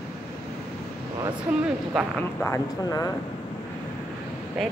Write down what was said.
선물 누가 아무도 안 주나?